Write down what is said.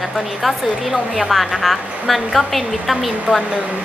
ตัวนี้ก็ซื้อที่โรงพยาบาลนะคะ มันก็เป็นวิตามินตัวหนึ่ง